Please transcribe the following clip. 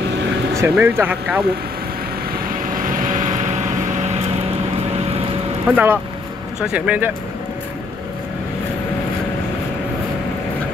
前面有一只客家屋，看到了，就在前面啫。